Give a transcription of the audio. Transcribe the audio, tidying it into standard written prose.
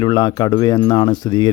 കടുവയെന്നാണ് സ്ഥിരീകരിച്ചത്.